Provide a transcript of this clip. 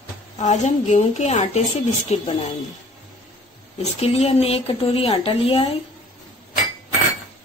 आज हम गेहूं के आटे से बिस्किट बनाएंगे। इसके लिए हमने एक कटोरी आटा लिया है।